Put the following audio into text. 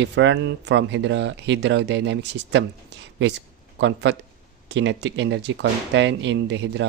Different from hydrodynamic system, which convert kinetic energy contained in the